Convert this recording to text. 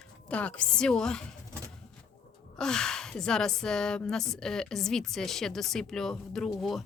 Так, все. Зараз звідси ще досиплю в другу.